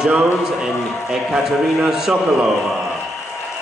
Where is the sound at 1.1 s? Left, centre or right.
Centre.